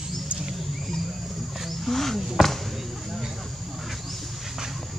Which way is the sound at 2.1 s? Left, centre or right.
Centre.